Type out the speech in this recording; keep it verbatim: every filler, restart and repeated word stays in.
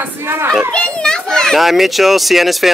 No, Mitchell, Sienna's found.